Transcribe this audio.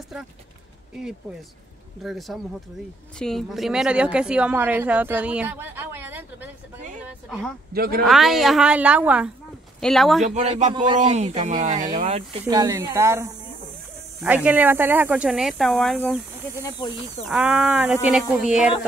Y pues regresamos otro día. Sí, primero Dios que sí, vamos a regresar otro día. Agua allá adentro, para que no se le vaya a salir. Ajá. Yo creo que Ay, ajá, el agua. El agua. Yo por el vaporón, camarada, se le va a calentar. Hay que levantarle esa colchoneta o algo. Es que tiene pollito. Ah, lo tiene cubierto.